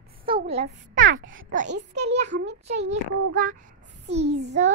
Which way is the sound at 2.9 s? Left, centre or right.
Right.